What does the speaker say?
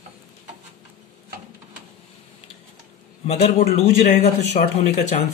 Motherboard loose रहेगा तो short होने का चांस।